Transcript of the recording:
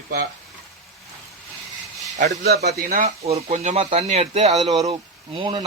அடுத்ததாக பார்த்தீங்கன்னா ஒரு கொஞ்சமாக தண்ணி எடுத்து அதில் ஒரு 3.